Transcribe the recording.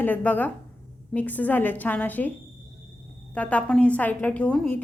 झालेत बघा, मिक्स झालेत छान अशी. तर आता आपण हे साईडला ठेवून इथे.